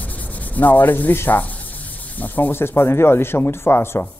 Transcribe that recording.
na hora de lixar. Mas como vocês podem ver, ó, lixa muito fácil, ó.